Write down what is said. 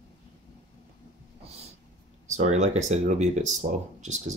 Sorry, like I said, it'll be a bit slow just because